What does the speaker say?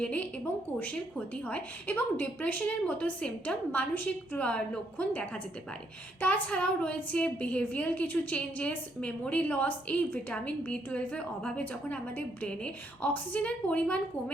এবং কোষের ক্ষতি হয় এবং ডিপ্রেশনের মতো সিমটম, মানসিক লক্ষণ দেখা যেতে পারে। তাছাড়াও রয়েছে বিহেভিয়ারাল কিছু changes, memory loss. এই ভিটামিন B12-এর অভাবে যখন আমাদের ব্রেনে অক্সিজেনের পরিমাণ কমে